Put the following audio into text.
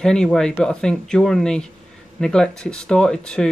anyway, but I think during the neglect it started to